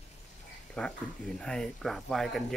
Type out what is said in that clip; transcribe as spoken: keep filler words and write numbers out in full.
พระอื่นๆให้กราบไหว้กันเยอะ